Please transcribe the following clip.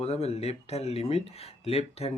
বোঝাবে left hand limit. Left hand.